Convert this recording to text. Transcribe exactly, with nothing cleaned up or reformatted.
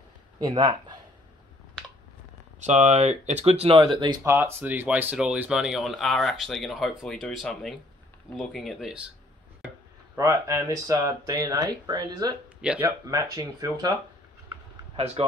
In that. So it's good to know that these parts that he's wasted all his money on are actually gonna hopefully do something looking at this. Right, and this uh, D N A brand, is it? Yep. Yep, matching filter has got